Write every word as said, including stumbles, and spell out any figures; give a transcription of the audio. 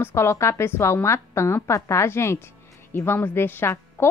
Vamos colocar, pessoal, uma tampa, tá, gente? E vamos deixar